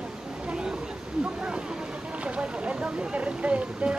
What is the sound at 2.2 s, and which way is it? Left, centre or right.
Boat, right.